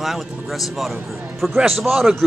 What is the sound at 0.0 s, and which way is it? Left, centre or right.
A man's voice, centre.